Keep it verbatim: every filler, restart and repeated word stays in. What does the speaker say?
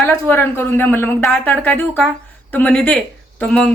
मलाच वरण करून द्या. म्हणलं मग डाळ तडका देऊ का? तर म्हणे दे. तर मग.